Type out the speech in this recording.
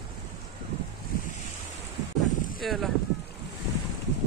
ए ल।